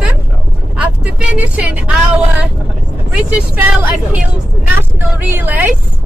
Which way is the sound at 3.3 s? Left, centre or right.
Centre.